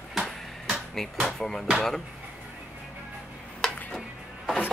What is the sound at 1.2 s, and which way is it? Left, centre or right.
Speech, centre.